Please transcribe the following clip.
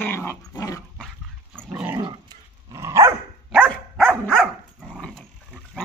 (no speech)